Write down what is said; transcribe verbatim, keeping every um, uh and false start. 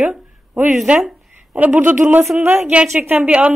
O yüzden hani burada durmasında gerçekten bir anlam.